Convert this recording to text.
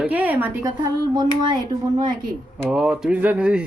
একে, মাটি কঁঠাল বনোৱা, এইটো বনোৱা একেই। অঁ, তুমি যেতিয়া নিজে।